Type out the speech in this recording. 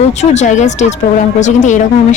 প্রচুর জায়গায় stage programme করেছি, কিন্তু এরকম আমার।